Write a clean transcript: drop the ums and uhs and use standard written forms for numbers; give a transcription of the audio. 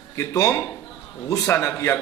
कि तुम गुस्सा ना किया।